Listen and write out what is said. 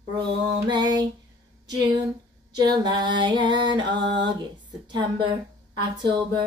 April, May, June, July, and August, September, October.